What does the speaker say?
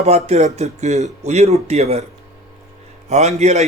கதாபாத்திரத்திற்கு உயிரூட்டியவர். ஆங்கில.